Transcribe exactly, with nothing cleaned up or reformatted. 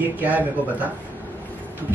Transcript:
ये क्या है मेरे को बता।